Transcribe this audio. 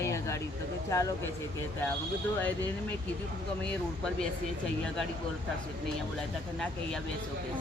અહીંયા ગાડી તો કે ચાલો કે છે કે ત્યાં. મેં કીધું, અરે એને મેં કીધું કે અમે રોડ પર બેસીએ છીએ, અહીંયા ગાડી બોલતા છે અહીંયા બોલાવતા કે ના કે અહીંયા બેસો કે.